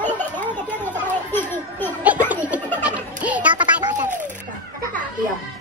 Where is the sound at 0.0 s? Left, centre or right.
Centre.